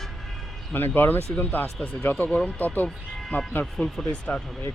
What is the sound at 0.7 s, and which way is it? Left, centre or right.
Speech, left.